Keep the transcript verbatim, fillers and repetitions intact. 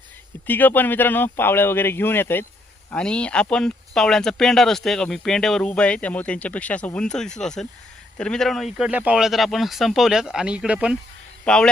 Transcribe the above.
तिघं पण मित्रांनो पावळ्या वगैरे घेऊन येत आहेत आणि आपण पावळ्यांचा पेंडा रचतोय का, मी पेंड्यावर उभा आहे, त्यामुळे त्यांच्यापेक्षा असं उंच दिसत असेल. तर मित्रांनो, इकडल्या पावळ्या तर आपण संपवल्यात आणि इकडे पण पावळ्या.